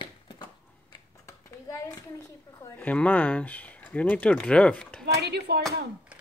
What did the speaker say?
Are you guys gonna keep recording? Himansh, you need to drift. Why did you fall down?